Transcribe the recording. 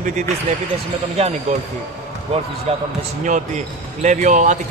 BTD στην επίθεση με τον Γιάννη Γκόλφη. Γκόλφης για τον Δεσινιώτη, κλέβει ο Αττικός.